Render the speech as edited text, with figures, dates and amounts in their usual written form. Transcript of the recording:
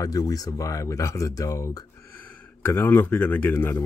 Do we survive without a dog? Because I don't know if we're going to get another one.